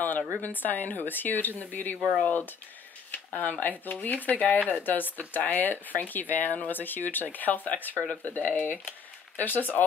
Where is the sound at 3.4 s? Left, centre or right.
Left.